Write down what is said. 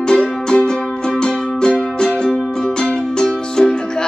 (no speech)